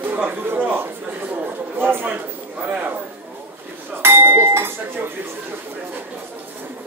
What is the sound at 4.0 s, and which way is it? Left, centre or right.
Clink, right.